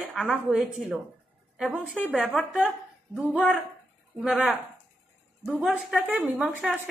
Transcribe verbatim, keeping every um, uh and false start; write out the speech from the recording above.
আনা হয়েছিল এবং সেই ব্যাপারটা দুবার ওনারা দুবার সেটাকে মীমাংসা।